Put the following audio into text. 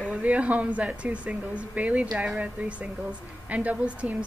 Olivia Holmes at 2 singles, Bailey Jiver at 3 singles, and doubles teams